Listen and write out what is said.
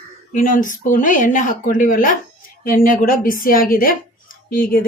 ಇನ್ನೊಂದು ಸ್ಪೂನು ಎಣ್ಣೆ ಹಾಕ್ಕೊಂಡಿವಲ್ಲ, ಎಣ್ಣೆ ಕೂಡ ಬಿಸಿಯಾಗಿದೆ. ಈಗ.